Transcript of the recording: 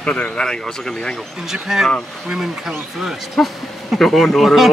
But that angle, I was looking at the angle. In Japan, women come first. No, not at all.